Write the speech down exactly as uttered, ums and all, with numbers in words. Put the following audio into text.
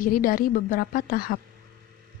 Terdiri dari beberapa tahap.